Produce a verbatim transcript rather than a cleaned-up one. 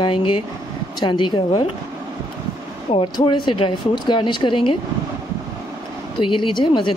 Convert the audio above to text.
लगाएंगे चांदी का वर्क और थोड़े से dry fruits garnish करेंगे। तो ये लीजिए मज़े।